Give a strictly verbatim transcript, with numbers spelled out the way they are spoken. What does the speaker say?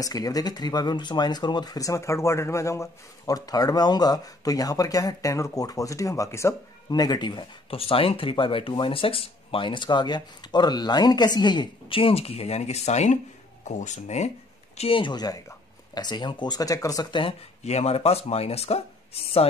के लिए। अब देखिए three pi by two से माइनस करूंगा तो फिर से मैं थर्ड क्वाड्रेंट में आ जाऊंगा, और थर्ड में आऊंगा तो यहाँ पर क्या है, टेन और कोट पॉजिटिव है, बाकी सब नेगेटिव है। तो sine three pi by two minus x minus का आ गया, और लाइन कैसी है, ये चेंज की है, यानी कि साइन कोस में चेंज हो जाएगा। ऐसे ही हम कोस का चेक कर सकते हैं, ये हमारे पास माइनस का साइन।